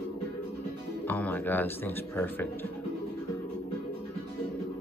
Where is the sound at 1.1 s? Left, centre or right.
Centre.